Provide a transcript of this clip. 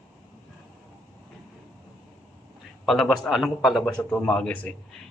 Palabas, alam ko palabas na ito mga guys eh.